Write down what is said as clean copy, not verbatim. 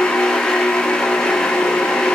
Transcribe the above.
(no speech)